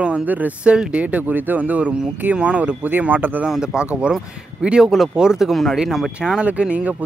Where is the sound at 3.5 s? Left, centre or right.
Centre.